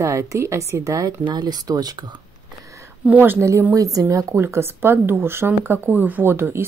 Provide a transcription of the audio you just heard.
И оседает на листочках. Можно ли мыть замиокулькас под душем? Какую воду